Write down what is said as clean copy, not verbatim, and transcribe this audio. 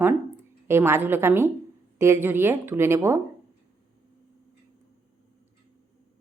এখন এই মাছগুলোকে আমি তেল ঝরিয়ে তুলে নেব।